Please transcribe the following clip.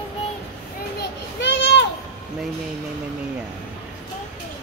咩咩咩咩咩啊！